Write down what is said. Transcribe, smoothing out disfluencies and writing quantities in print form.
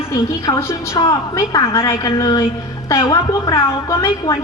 สิ่งที่เขาชื่นชอบไม่ต่างอะไรกันเลย แต่ว่าพวกเราก็ไม่ควร